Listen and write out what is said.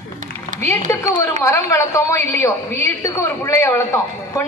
வீட்டுக்கு ஒரு மரம் வளர்த்தோமோ இல்லையோ, வீட்டுக்கு ஒரு பிள்ளைய வளர்த்தோம்.